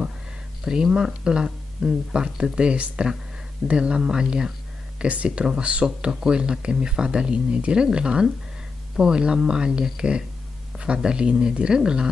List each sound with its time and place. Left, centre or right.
0.7 s speech: centre